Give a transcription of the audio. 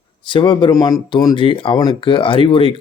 சிவபெருமான் தோன்றி அவனுக்கு அறிவுரை.